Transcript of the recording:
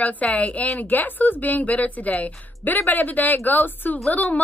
Tay, and guess who's being bitter today? Bitter Betty of the day goes to Lil.